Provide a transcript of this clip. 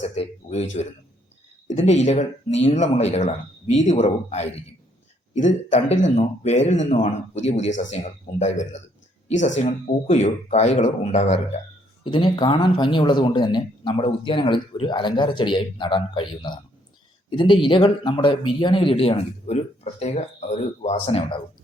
സസ്യത്തെ ഉപയോഗിച്ചു വരുന്നു. ഇതിന്റെ ഇലകൾ നീളമുള്ള ഇലകളാണ്, വീതി കുറവും ആയിരിക്കും. ഇത് തണ്ടിൽ നിന്നോ വേരിൽ നിന്നോ ആണ് പുതിയ പുതിയ സസ്യങ്ങൾ ഉണ്ടായി വരുന്നത്. ഈ സസ്യങ്ങൾ പൂക്കുകയോ കായ്കളോ ഉണ്ടാകാറില്ല. ഇതിനെ കാണാൻ ഭംഗിയുള്ളത് കൊണ്ട് തന്നെ നമ്മുടെ ഉദ്യാനങ്ങളിൽ ഒരു അലങ്കാര ചെടിയായി നടാൻ കഴിയുന്നതാണ്. ഇതിന്റെ ഇലകൾ നമ്മുടെ ബിരിയാണിയിൽ ഇടുകയാണെങ്കിൽ ഒരു പ്രത്യേക ഒരു വാസന ഉണ്ടാകും.